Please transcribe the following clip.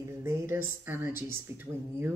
Latest energies between you